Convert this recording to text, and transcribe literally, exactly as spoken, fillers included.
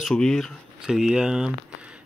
Subir sería.